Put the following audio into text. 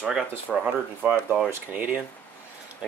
So I got this for $105 Canadian. I